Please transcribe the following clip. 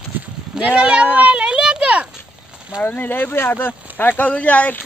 જેને લેવું હોય લઈ લે કે. મારે નહીં લઈ ભાઈ, આ તો સાયકલ છે આ એક.